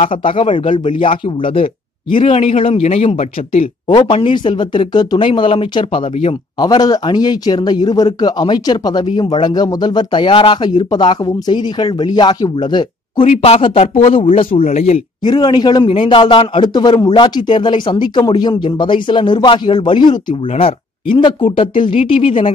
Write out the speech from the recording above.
தகவல்கள் வெளியாகியுள்ளது. இரு அணிகளும் இணையும் பட்சத்தில் ஓ பன்னீர்செல்வத்திற்கு துணை முதலமைச்சர் பதவியும் அவரது அணியைச் சேர்ந்த இருவருக்கு அமைச்சர் பதவியும் வழங்க முதல்வர் தயாராக இருப்பதாகவும் செய்திகள் வெளியாகியுள்ளது. குறிப்பாக தற்போது உள்ள சூழ்நிலையில் இரு அணிகளும் இணைந்தால்தான் அடுத்து வரும் உள்ளாட்சித் தேர்தலை சந்திக்க முடியும் என்பதை சில நிர்வாகிகள் வலியுறுத்தியுள்ளனர். இந்த கூட்டத்தில் டிடிவி.